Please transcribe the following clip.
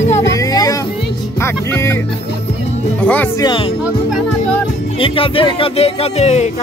E aqui, Rociane. E cadê?